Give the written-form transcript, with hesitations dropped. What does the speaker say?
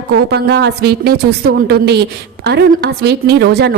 కోపంగా ఆ స్వీట్నే చూస్తూ ఉంటుంది. అరుణ్ ఆ స్వీట్ని రోజా.